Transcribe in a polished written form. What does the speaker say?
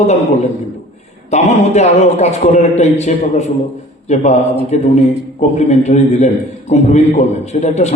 প্রদান করলেন, কিন্তু তার মধ্যে আরও কাজ করার একটা ইচ্ছে প্রকাশ হলো যে বা আমাকে তো উনি কমপ্লিমেন্টারি দিলেন, কমপ্লিমেন্ট করলেন, সেটা একটা।